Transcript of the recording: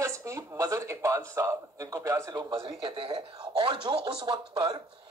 SP मजहर इकबाल साहब, जिनको प्यार से लोग मजहरी कहते हैं, और जो उस वक्त पर।